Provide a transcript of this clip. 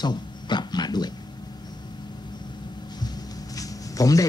ส้มกลับมาด้วย ผมได้